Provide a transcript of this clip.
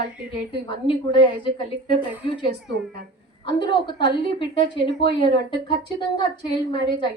Rate ఇవన్నీ కూడా as a collector review చేస్తూ ఉంటారు. అందులో ఒక తల్లి బిడ్డ చనిపోయారు అంటే ఖచ్చితంగా చైల్డ్ మ్యారేజ్.